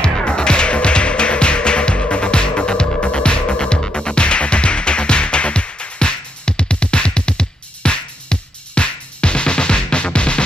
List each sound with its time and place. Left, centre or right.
0.0 s music: left